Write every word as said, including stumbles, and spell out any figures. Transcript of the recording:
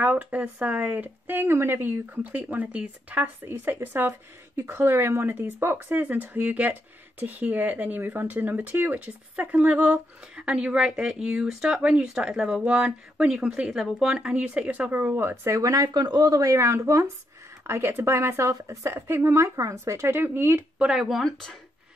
Outer side thing, and whenever you complete one of these tasks that you set yourself, you colour in one of these boxes until you get to here. Then you move on to number two, which is the second level, and you write that you start when you started level one, when you completed level one, and you set yourself a reward. So when I've gone all the way around once, I get to buy myself a set of Pigma Microns, which I don't need, but I want.